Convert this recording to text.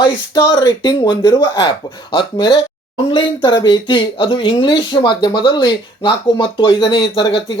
5 star rating ಹೊಂದಿರುವ app. ಆದ್ಮೇಲೆ online ತರಬೇತಿ, ಅದು ಇಂಗ್ಲಿಷ್ ಮಾಧ್ಯಮದಲ್ಲಿ 4 ಮತ್ತು 5ನೇ ತರಗತಿ.